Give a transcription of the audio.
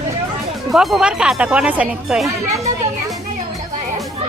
बघू बर का आता कोणाचा निघतोय.